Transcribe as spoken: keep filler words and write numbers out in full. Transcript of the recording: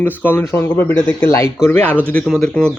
Comment করবে, ভিডিওতে একটি লাইক করবে। আরও যদি তোমাদের কোনো।